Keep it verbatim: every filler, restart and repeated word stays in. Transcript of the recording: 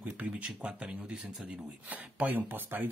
Quei primi cinquanta minuti senza di lui. Poi è un po' sparito.